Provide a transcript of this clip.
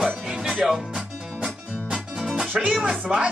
Пить идем. Шли мы с Васей.